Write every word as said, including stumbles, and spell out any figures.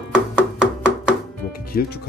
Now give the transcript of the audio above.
이렇게 길쭉하게.